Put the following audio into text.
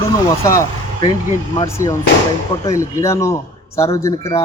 ಹೊಸ ಪೇಂಟ್ ಗಿಂಟ್ ಮಾಡಿಸಿ ಒಂದು ಸ್ವಲ್ಪ ಇದು ಕೊಟ್ಟು ಇಲ್ಲಿ ಗಿಡನೂ ಸಾರ್ವಜನಿಕರ.